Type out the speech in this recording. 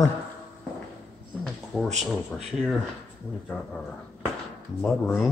And of course, over here, we've got our mudroom.